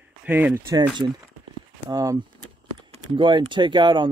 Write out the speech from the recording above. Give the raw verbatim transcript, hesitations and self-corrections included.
Paying attention. Um, you can go ahead and take out on